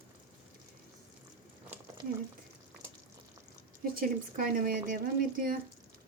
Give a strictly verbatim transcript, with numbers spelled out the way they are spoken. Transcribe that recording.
Evet. Reçelimiz kaynamaya devam ediyor.